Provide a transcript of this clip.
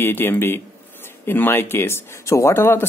8 MB in my case. So what are the